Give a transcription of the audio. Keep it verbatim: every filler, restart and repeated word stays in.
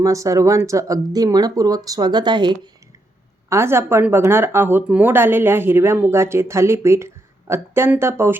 तुम्हा सर्वांचं अगदी मनपूर्वक स्वागत आहे. आज आपण बघणार आहोत मोड आलेल्या हिरव्या मुगाचे थालीपीठ. अत्यंत पौष्टिक.